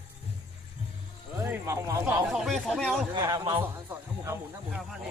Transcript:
เฮ้ยเมาเมาเมา สองไม่สองไม่เอา เมา สองหมุนหมุนหมุน